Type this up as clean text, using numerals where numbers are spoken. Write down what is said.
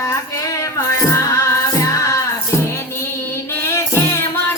કેમ આવ્યા? બેનીને કેમ?